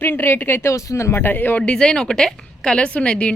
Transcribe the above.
Print రేట్కి అయితే వస్తుందన్నమాట. డిజైన్ ఒకటే, కలర్స్ ఉన్నాయి దీంట్లో.